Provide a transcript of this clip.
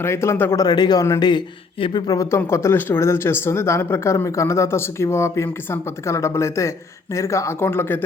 రైతులంతా కూడా రెడీగా ఉండండి. ఏపీ ప్రభుత్వం కొత్త లిస్టు విడుదల చేస్తుంది. దాని ప్రకారం మీకు అన్నదాత సుఖీభవ, పిఎం కిసాన్ పథకాల డబ్బులు అయితే నేరుగా అకౌంట్లోకి అయితే.